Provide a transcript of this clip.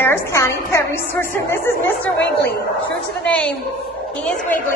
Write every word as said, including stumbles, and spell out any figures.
Harris County Pet Resource, and this is Mister Wiggly. True to the name, he is Wiggly.